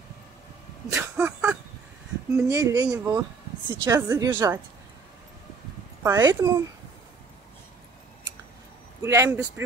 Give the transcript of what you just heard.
Мне лень его сейчас заряжать. Поэтому гуляем без